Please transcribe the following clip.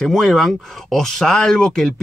Se muevan, o salvo que el